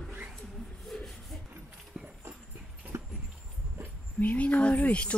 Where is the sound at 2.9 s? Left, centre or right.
Right.